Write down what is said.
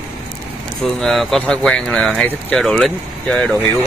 Phương có thói quen là hay thích chơi đồ lính, chơi đồ hiệu.